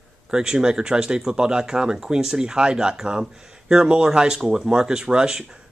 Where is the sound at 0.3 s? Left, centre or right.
Centre.